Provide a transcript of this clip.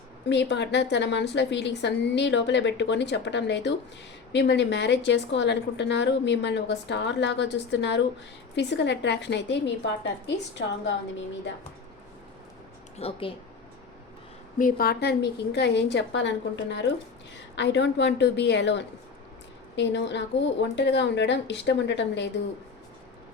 మీ partner తన మనసులో feelings అన్నీ లోపల పెట్టుకొని చెప్పటం లేదు. మిమ్మల్ని మ్యారేజ్ చేసుకోవాలనుకుంటున్నారు. మిమ్మల్ని ఒక స్టార్ లాగా చూస్తున్నారు. ఫిజికల్ అట్రాక్షన్ అయితే మీ పార్ట్నర్కి స్ట్రాంగ్గా ఉంది మీ మీద. ఓకే, మీ పార్ట్నర్ మీకు ఇంకా ఏం చెప్పాలనుకుంటున్నారు? I don't want to be alone. నాకు ఒంటరిగా ఉండడం ఇష్టం ఉండటం లేదు.